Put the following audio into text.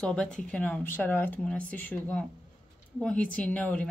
صحبتی کنم، شرایطمونه سی شو گم. گم هیچی نوریم.